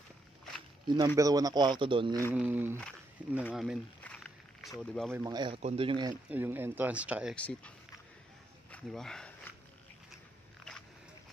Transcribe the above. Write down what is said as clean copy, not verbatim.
Yung number 1 na kwarto doon, yung ano namin. So, di ba, may mga aircon doon yung entrance tsaka exit. Di ba?